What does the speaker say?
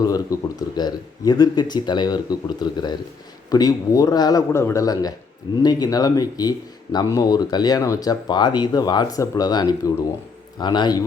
முதல்வருக்கு கொடுத்துருக்காரு, எதிர்க்கட்சி தலைவருக்கு கொடுத்துருக்கிறாரு. இப்படி ஒரு ஆளை கூட விடலைங்க. இன்றைக்கி நிலைமைக்கு நம்ம ஒரு கல்யாணம் வச்சா பாதி இதை வாட்ஸ்அப்பில் தான் அனுப்பி விடுவோம். ஆனால்.